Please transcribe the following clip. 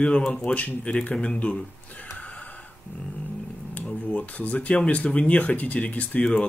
Очень рекомендую. Вот. Затем, если вы не хотите регистрироваться,